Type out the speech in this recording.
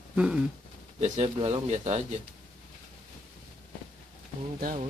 Biasanya belalang biasa aja. Tahu.